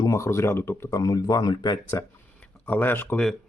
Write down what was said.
Струмах розряду, тобто там 0,2, 0,5 C. Але ж коли